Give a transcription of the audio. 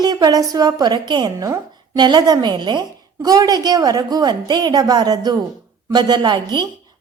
ಬಳಸುವ ಪೊರಕೆಯನ್ನು ನೆಲದ ಮೇಲೆ ಗೋಡೆಗೆ ಒರಗುವಂತೆ ಇಡಬಾರದು. ಬದಲಾಗಿ.